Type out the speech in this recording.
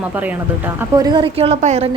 പറയണത് കേട്ടോ. അപ്പോൾ ഒരു കറിക്കുള്ള പയർ.